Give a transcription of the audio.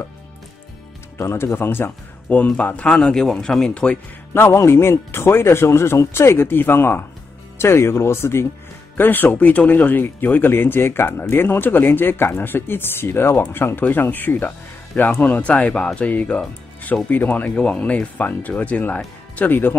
转到这个方向，我们把它呢给往上面推。那往里面推的时候呢，是从这个地方啊，这里有个螺丝钉，跟手臂中间就是有一个连接杆的，连同这个连接杆呢是一起的，要往上推上去的。然后呢，再把这一个手臂的话呢给往内反折进来。这里的话。